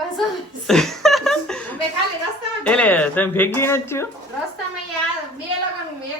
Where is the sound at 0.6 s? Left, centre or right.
Centre.